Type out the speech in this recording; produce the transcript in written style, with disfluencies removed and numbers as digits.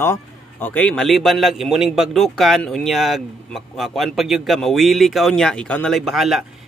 No? Okay, maliban lang imo ning bagdukan unya kuan pag gyud ka, mawili ka unya, ikaw na lay bahala.